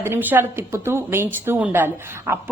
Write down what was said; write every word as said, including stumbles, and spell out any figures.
పది నిమిషాలు తిప్పుతూ వేయించుతూ ఉండాలి. అప్పుడు.